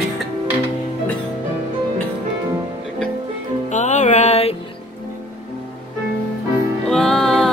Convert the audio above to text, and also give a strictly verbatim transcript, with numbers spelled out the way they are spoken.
All right. Wow.